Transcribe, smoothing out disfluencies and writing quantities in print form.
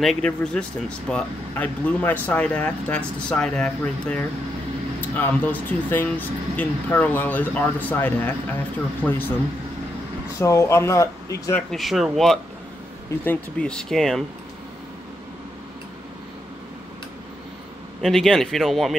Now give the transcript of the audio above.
Negative resistance, but I blew my SIDAC. That's the SIDAC right there. Those two things in parallel are the SIDAC. I have to replace them. So I'm not exactly sure what you think to be a scam. And again, if you don't want me